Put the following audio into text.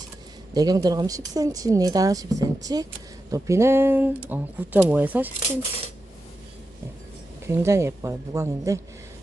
내경 들어가면 10cm입니다. 10cm. 높이는 9.5에서 10cm. 네, 굉장히 예뻐요. 무광인데.